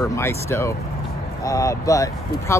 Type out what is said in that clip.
Maisto, but we probably